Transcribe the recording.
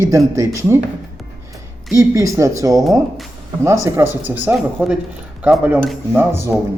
Ідентичні. І після цього у нас якраз оце все виходить кабелем назовні.